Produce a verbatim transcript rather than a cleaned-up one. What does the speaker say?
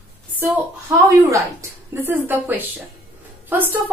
So how you write? This is the question. First of